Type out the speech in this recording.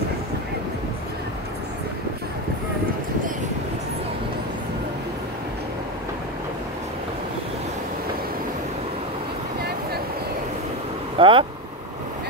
Huh?